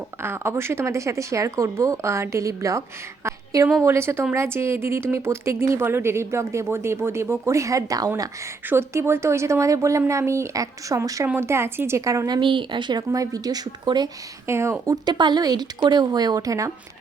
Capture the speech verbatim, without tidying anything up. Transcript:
অবশ্যই তোমাদের সাথে শেয়ার করব ডেলি ব্লগ। এরমও বলেছো তোমরা যে দিদি তুমি প্রত্যেক দিনই বলো ডেলি ব্লগ দেবো দেবো দেবো করে আর দাও না। সত্যি বলতে ওই যে তোমাদের বললাম না, আমি একটু সমস্যার মধ্যে আছি, যে কারণে আমি সেরকমভাবে ভিডিও শ্যুট করে উঠতে পারলেও এডিট করে হয়ে ওঠে না।